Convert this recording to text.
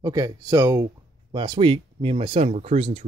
Okay, so last week, me and my son were cruising through